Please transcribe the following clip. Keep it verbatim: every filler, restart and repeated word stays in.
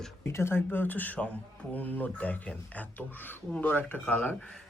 এটা থাকবে হচ্ছে সম্পূর্ণ, দেখেন এত সুন্দর একটা কালার।